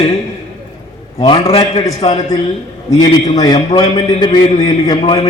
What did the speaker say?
Contract അടിസ്ഥാനത്തിൽ നിയമിക്കുന്ന, എംപ്ലോയ്മെന്റിന്റെ പേരിൽ നിയമിക്കുക, എംപ്ലോയ്മെന്റ്.